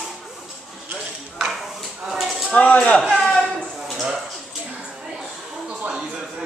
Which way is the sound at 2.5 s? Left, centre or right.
Left.